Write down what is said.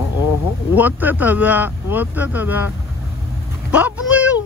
Ого, вот это да, вот это да. Поплыл!